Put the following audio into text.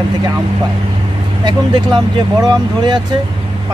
থেকে আম পায়। এখন দেখলাম যে বড় আম ধরে আছে।